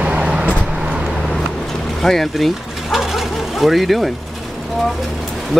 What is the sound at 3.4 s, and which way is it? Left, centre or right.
Speech, centre.